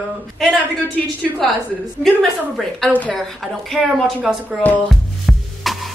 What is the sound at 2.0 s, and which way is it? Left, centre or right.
Speech, centre.